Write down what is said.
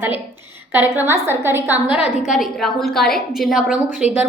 आले. कार्यक्रमात सरकारी कामगार अधिकारी राहुल काळे, जिल्हा प्रमुख श्रीधर.